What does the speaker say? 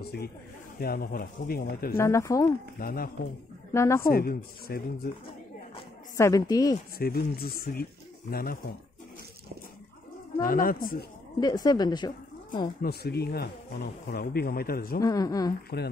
杉。で、ほら、帯が巻いてあるでしょ。 7本。 7本。 7本。 Sevens、sevens。 70。 Sevens 杉。7本。7つで、7でしょ。うん。の杉が、ほら、帯が巻いてあるでしょ。うんうんうん。これが。